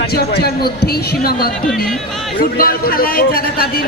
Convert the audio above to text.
চর্চার মধ্যেই সীমাবদ্ধ নেই। ফুটবল খেলায় যারা তাদের